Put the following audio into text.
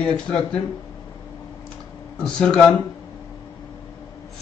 Ekstraktı, ısırgan.